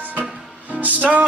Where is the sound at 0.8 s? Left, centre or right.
Right.